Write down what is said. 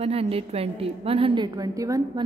120, 121,